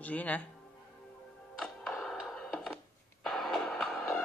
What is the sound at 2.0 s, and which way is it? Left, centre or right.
Music, centre.